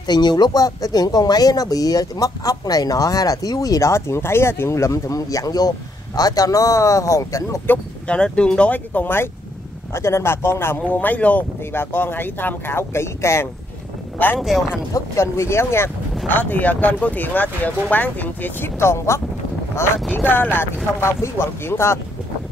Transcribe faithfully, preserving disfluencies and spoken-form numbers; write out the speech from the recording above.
Thì nhiều lúc á, cái những con máy nó bị mất ốc này nọ hay là thiếu gì đó, Thiện thấy á, Thiện lụm Thiện dặn vô đó cho nó hoàn chỉnh một chút, cho nó tương đối cái con máy đó. Cho nên bà con nào mua máy lô thì bà con hãy tham khảo kỹ càng, bán theo hình thức trên video nha. Đó thì kênh của Thiện thì buôn bán Thiện thì ship toàn quốc, đó, chỉ là thì không bao phí vận chuyển thôi.